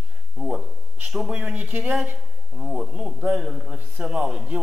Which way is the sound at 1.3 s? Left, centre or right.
Right.